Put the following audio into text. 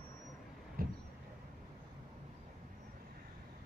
(no speech)